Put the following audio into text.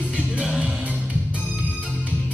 Ведра.